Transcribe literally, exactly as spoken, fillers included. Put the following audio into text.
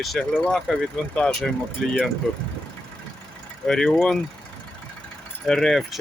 Глеваха, відвантажуємо клієнту Оріон Р Ф.